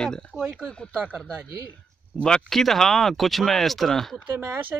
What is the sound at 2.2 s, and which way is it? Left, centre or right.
Speech, centre.